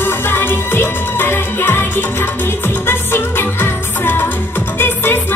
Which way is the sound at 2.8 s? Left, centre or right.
Left.